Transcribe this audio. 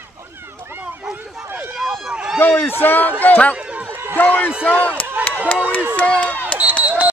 Go, Esau. Go. Go, Esau. Go, Esau.